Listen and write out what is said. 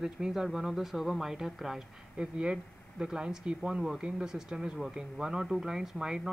Which means that one of the server might have crashed. If yet the clients keep on working, the system is working. One or two clients might not.